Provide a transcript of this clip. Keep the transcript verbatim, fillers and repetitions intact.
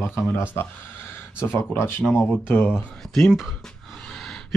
La camera asta să fac curat și n-am avut uh, timp.